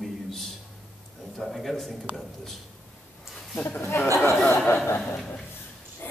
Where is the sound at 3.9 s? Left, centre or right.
Left.